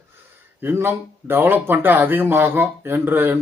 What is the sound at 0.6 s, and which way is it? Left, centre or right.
Speech, right.